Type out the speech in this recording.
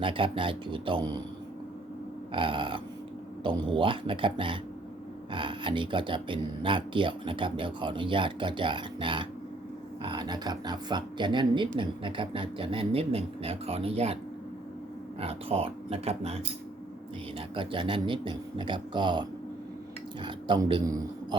นะครับนะอยู่ตรงหัวนะครับนะ อันนี้ก็จะเป็นหน้าเกี้ยวนะครับ เดี๋ยวขออนุญาตก็จะนะ นะครับนะฝักจะแน่นนิดหนึ่งนะครับนะจะแน่นนิดหนึ่งเดี๋ยวขออนุญาต ถอดนะครับนะ นี่นะก็จะแน่นนิดหนึ่งนะครับก็ ต้องดึงอ